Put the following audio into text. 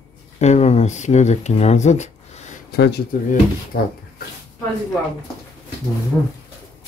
Evo nas, ljudeki, nazad. Sad ćete vidjeti ostatak. Pazi glavu. Dobro.